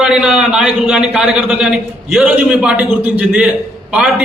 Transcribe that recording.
పోరాడిన నాయకులు కానీ కార్యకర్తలు కానీ ఏ రోజు మీ పార్టీ గుర్తించింది? పార్టీ.